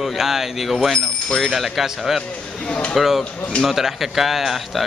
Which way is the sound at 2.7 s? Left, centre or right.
Left.